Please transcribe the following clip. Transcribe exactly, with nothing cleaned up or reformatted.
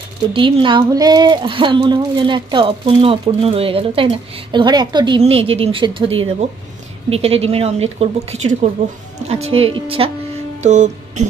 তো ডিম না হলে মনে হয় যেন একটা অপূর্ণ অপূর্ণ রয়ে গেল, তাই না? ঘরে একটা ডিম নেই যে ডিম সেদ্ধ দিয়ে দেবো। বিকেলে ডিমের অমলেট করব, খিচুড়ি করব, আছে ইচ্ছা। তো।